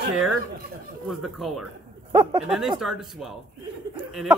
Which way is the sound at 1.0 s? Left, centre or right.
Centre.